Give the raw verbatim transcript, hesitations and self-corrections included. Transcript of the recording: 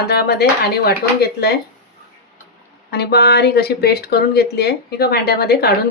तांदळामध्ये आणि वाटून घेतलं आहे आणि बारीक अशी पेस्ट करून घेतली आहे. एका भांड्यामध्ये काढून.